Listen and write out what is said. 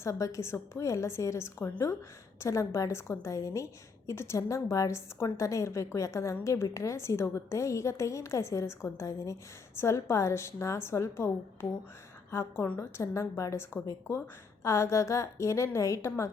ಸಬ್ಬಕ್ಕಿ ಸೊಪ್ಪು ಎಲ್ಲ ಸೇರಿಸ್ಕೊಂಡು ಚೆನ್ನಾಗಿ ಬಾಡಿಸ್ಕೊತಾ ಇದ್ದೀನಿ. ಇದು ಚೆನ್ನಾಗಿ ಬಾಡಿಸ್ಕೊತಾನೆ ಇರಬೇಕು, ಯಾಕಂದರೆ ಹಂಗೆ ಬಿಟ್ಟರೆ ಸೀದೋಗುತ್ತೆ. ಈಗ ತೆಂಗಿನಕಾಯಿ ಸೇರಿಸ್ಕೊತಾ ಇದ್ದೀನಿ. ಸ್ವಲ್ಪ ಅರಿಶಿನ, ಸ್ವಲ್ಪ ಉಪ್ಪು ಹಾಕ್ಕೊಂಡು ಚೆನ್ನಾಗಿ ಬಾಡಿಸ್ಕೋಬೇಕು. ಆಗಾಗ ಏನೇನು ಐಟಮ್.